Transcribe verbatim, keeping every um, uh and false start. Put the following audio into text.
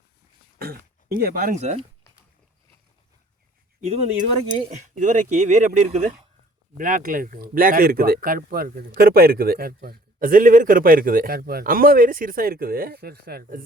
இங்கே பாருங்க சார், இது வந்து இது வரைக்கும் இது வரைக்கும் வேறு எப்படி இருக்குது? பிளாக்ல இருக்குது. பிளாக்ல இருக்குது. கருப்பாக இருக்குது. கருப்பாக இருக்குது. கருப்பாக இருக்குது. ஜெல்லு வேறு கருப்பாக இருக்குது. கருப்பாக இருக்குது. அம்மா வேறு சிறுசாக இருக்குது. பெருசாக இருக்குது.